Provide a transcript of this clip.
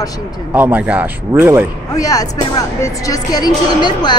Washington. Oh my gosh, really? Oh yeah, it's been around. It's just getting to the Midwest.